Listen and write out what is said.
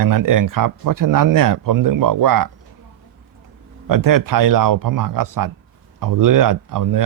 นั้นเองครับ เพราะฉะนั้นเนี่ยผมถึงบอกว่า ประเทศไทยเราพระมหากษัตริย์เอาเลือดเอาเนื้อ